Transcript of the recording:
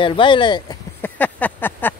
El baile.